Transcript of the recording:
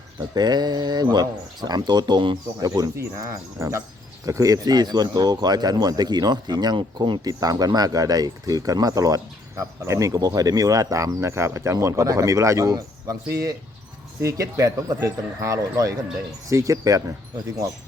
ตั้งแต่งวดสามตัวตรง ส่งให้ แต่พุ่น FC นะครับ จัก ก็คือ FC ส่วนตัวของอาจารย์ม่วนตะกี้เนาะที่ยังคงติดตามกันมากก็ได้ถือกันมาตลอด ครับตลอด แอดมินก็บ่ค่อยได้มีเวลาตามนะครับอาจารย์ม่วนก็บ่ค่อยมีเวลาอยู่ บาง4 478ผมก็ถือตั้ง500กันได้ 478เนี่ย เออที่งอก